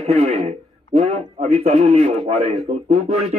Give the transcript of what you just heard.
रखे हुए हैं, वो अभी चालू नहीं हो पा रहे हैं। तो 220।